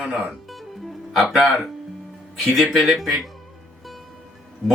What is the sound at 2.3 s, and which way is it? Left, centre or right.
Speech, centre.